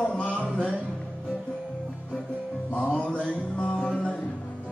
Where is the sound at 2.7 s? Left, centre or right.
Left.